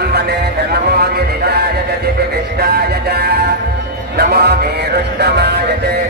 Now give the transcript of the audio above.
నమో గిరిజాయ చ దివిష్టాయ చ నమో వీరుష్టమాయ.